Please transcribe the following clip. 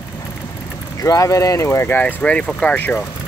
Drive it anywhere, guys. Ready for car show.